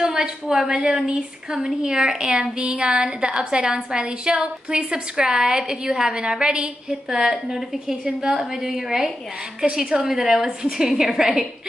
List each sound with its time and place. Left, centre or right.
0.0 s a woman's voice: centre